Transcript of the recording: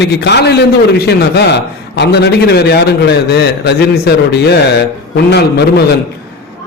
இன்னைக்கு காலையிலேருந்து ஒரு விஷயம்னாக்கா, அந்த நடிகர் வேற யாரும் கிடையாது, ரஜினி சாருடைய முன்னாள் மருமகன்.